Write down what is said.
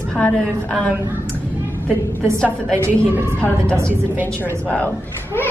Part of the stuff that they do here, but it's part of the Dusty's Adventure as well.